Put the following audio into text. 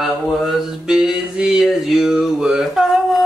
I was as busy as you were. I